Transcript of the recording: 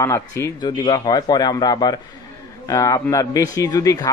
বানাচ্ছি, যদি বা হয় পরে আমরা আবার আপনার বেশি যদি ঘা।